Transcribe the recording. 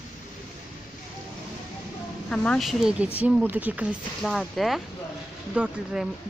Hemen şuraya geçeyim. Buradaki klasikler de 4 lira.